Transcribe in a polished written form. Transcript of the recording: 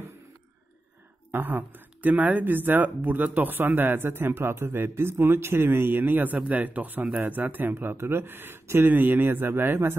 Aha. Deməli, bizdə burada 90 dərəcə temperatur verib. Biz bunu Kelvin yerinə yaza bilərik, 90 dərəcə temperaturu Kelvin yerinə yaza bilərik. Məsələn,